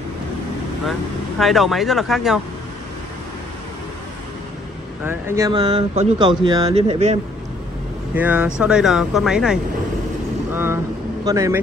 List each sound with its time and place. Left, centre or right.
1.4 s speech: centre
5.0 s speech: centre
8.1 s speech: centre